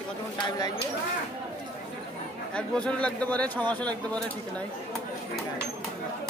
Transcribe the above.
কতক্ষণ টাইম লাগবে? এক বছরও লাগতে পারে, 6 মাসও লাগতে পারে, ঠিক নাই। ঠিক আছে।